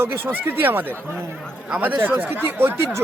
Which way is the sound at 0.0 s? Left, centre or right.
Right.